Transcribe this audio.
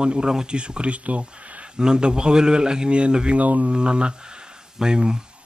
Gone Uraga o Jisu Karisito, na noda vakawelewelaki ena veigauna na nona mai.